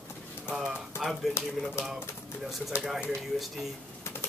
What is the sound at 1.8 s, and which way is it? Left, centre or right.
Speech, left.